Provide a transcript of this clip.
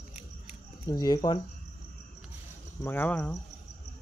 Làm gì đấy con? Mặc áo vào.